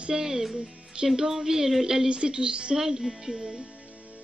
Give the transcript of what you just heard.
Sais, bon, j'aime pas envie de la laisser toute seule, et puis.